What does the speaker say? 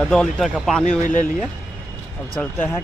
2 litre का पानी वही ले लिए, अब चलते हैं।